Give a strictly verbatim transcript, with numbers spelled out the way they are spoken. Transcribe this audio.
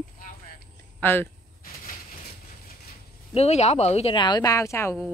Ừ. Đưa cái vỏ bự cho rồi bao sao.